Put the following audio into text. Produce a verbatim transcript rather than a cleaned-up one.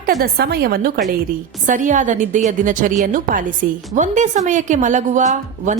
ಆಟದ ಸಮಯವನ್ನು ಕಳೆಯಿರಿ. ಸರಿಯಾದ ನಿದ್ದೆಯ ದಿನಚರಿಯನ್ನು ಪಾಲಿಸಿ. ಒಂದೇ ಸಮಯಕ್ಕೆ ಮಲಗುವ.